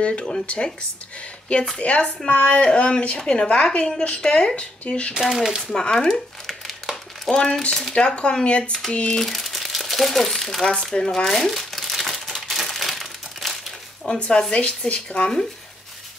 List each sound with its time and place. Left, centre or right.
0.0 s speech: left
1.8 s a woman's voice: left
5.1 s speech: centre
5.6 s a woman's voice: centre
9.2 s speech: centre
10.7 s crumpling: centre
14.1 s speech: centre